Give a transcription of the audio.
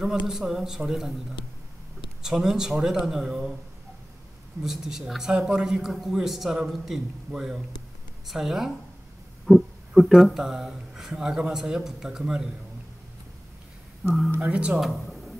이런 말도 써요. 절에 다니다. 저는 절에 다녀요. 무슨 뜻이에요? Saya pergi ke kuil secara rutin. 뭐예요? Saya Buddha. Buddha. Agama saya Buddha 그 말이에요. 아. 알겠죠?